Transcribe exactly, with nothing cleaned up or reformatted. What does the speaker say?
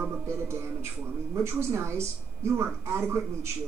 A bit of damage for me, which was nice. You were an adequate meat shield.